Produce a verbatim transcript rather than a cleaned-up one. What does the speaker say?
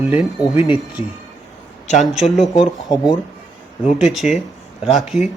করলেন অভিনেত্রী। চাঞ্চল্যকর খবর রটেছে রাখি।